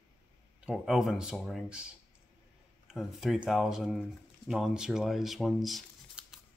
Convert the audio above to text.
Oh, Elven Soul Rings. And 3,000 non-serialized ones.